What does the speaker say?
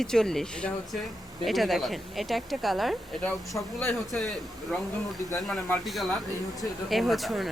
40। এটা হচ্ছে এটা দেখেন, এটা একটা কালার। এটা সবগুলাই হচ্ছে রংধনু ডিজাইন, মানে মাল্টি কালার। এই হচ্ছে এটা। এ হচ্ছে।